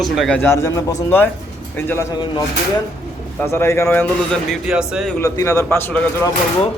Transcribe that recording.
টাকা, যার যেমন পছন্দ হয় ইনশাল্লাহ আশা করি নক দিবেন। তাছাড়া এখানেও অ্যান্ডালুজিয়ান বিউটি আছে, এগুলো 3500 টাকা জোড়া পড়বো।